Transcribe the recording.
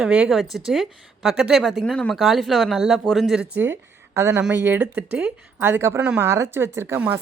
வேக வச்சுட்டு பக்கத்துலேயே பார்த்திங்கன்னா நம்ம காலிஃப்ளவர் நல்லா பொரிஞ்சிருச்சு. அதை நம்ம எடுத்துட்டு அதுக்கப்புறம் நம்ம அரைச்சி வச்சுருக்க.